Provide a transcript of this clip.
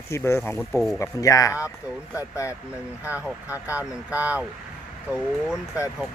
ที่เบอร์ของคุณปู่กับคุณย่า ครับ 0881565919 086